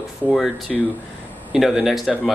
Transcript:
Forward to, you know, the next step in my